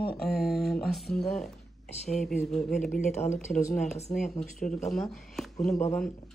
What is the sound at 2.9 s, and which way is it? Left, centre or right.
Speech, left.